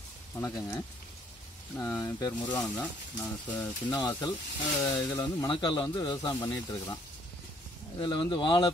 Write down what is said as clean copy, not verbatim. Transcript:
வணக்கங்க. நான் என் பேர் முருகானந்தம். நான் பின்னவாசல். இதில் வந்து மணக்காலில் வந்து விவசாயம் பண்ணிகிட்டு இருக்கிறேன். இதில் வந்து வாழை.